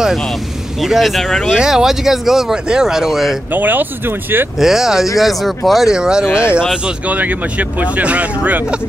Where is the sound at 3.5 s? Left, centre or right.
Right.